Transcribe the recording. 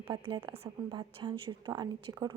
पातेल्यात असा पण भात छान शिजतो आणि चिकट.